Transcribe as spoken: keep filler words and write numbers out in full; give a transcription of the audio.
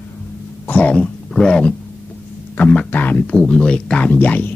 ของรอง กรรมการผู้อำนวยการใหญ่